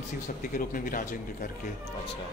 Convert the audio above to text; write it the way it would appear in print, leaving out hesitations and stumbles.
शिव शक्ति के रूप में विराजेंगे करके। अच्छा।